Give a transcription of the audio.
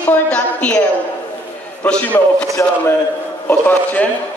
4.pl. Prosimy o oficjalne otwarcie.